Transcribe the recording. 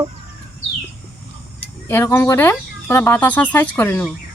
এরকম করে পুরো বাতাসার সাইজ করে নেব।